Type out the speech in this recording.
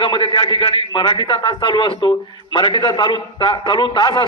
त्या ठिकाणी मराठीचा तास चालू असतो, मराठीचा चालू तास.